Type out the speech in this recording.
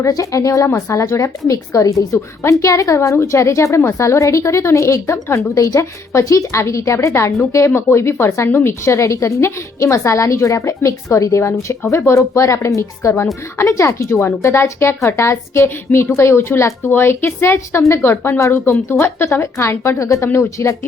છે એને ઓલા મસાલા જોડે આપણે મિક્સ કરી દઈશું. પણ ક્યારે કરવાનું? જ્યારે જે આપણે મસાલો રેડી કર્યો હતો ને, એ એકદમ ઠંડુ થઈ જાય પછી જ આવી રીતે આપણે દાળનું કે કોઈ બી ફરસાણનું મિક્સર રેડી કરીને એ મસાલાની જોડે આપણે મિક્સ કરી દેવાનું છે. હવે બરોબર આપણે મિક્સ કરવાનું અને ચાખી જોવાનું. કદાચ ક્યાં ખટાશ કે મીઠું કંઈ ઓછું લાગતું હોય કે સહેજ તમને ગળપણવાળું ગમતું હોય તો તમે ખાંડ પણ અગર તમને ઓછી લાગતી.